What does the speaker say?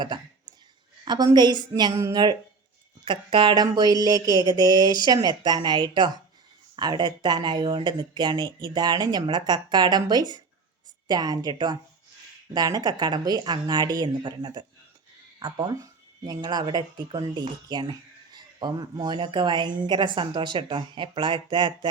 അപ്പം ഗൈസ്, ഞങ്ങൾ കക്കാടംപൊയിലേക്ക് ഏകദേശം എത്താനായിട്ടോ. അവിടെ എത്താനായോണ്ട് നിൽക്കുകയാണ്. ഇതാണ് നമ്മളെ കക്കാടംപൊയിൽ സ്റ്റാൻഡ് കേട്ടോ. ഇതാണ് കക്കാടംപൊയിൽ അങ്ങാടി എന്ന് പറയുന്നത്. അപ്പം ഞങ്ങൾ അവിടെ എത്തിക്കൊണ്ടിരിക്കുകയാണ്. അപ്പം മോനൊക്കെ ഭയങ്കര സന്തോഷം കേട്ടോ, എപ്പോഴാണ് എത്തുക എത്തുക.